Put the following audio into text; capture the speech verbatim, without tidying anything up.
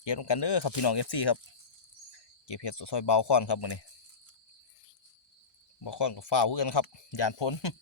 เก็บกันเด้อครับพี่น้อง FC ครับ เก็บเห็ดซอยเบาค้อนครับมื้อนี้ เบาค้อนกับฟ้าวคือกันครับยานพ้น